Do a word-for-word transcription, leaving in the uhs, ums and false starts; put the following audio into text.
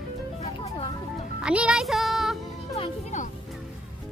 안녕히 가이소.